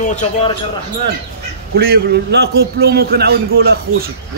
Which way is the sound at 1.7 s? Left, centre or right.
Right.